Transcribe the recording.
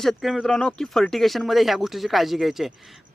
शेतकरी मित्रांनो की फर्टिगेशनमध्ये ह्या गोष्टीची काळजी घ्यायची आहे.